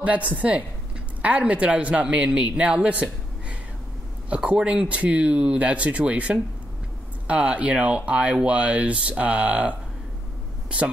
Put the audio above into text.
That's the thing. Adamant that I was not man meat. Now, listen. According to that situation, I was some.